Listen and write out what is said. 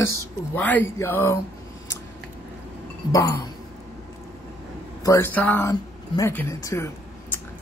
That's right, y'all. Bomb. First time making it too.